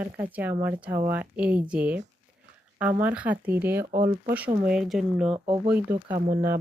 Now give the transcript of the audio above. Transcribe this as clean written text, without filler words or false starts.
কাছে আমার চাওয়া এই যে, আমার খাতিরে অল্প সময়ের জন্য অবৈধ কামনা।